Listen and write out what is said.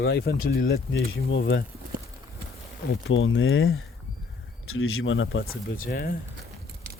Reifen, czyli letnie, zimowe opony, czyli zima na pacy będzie.